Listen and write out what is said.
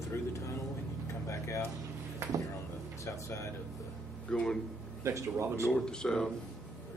Through the tunnel and you come back out, and you're on the south side of the. Going Next to Robinson. north to south.